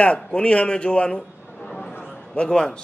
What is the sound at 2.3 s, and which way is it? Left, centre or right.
Speech, centre.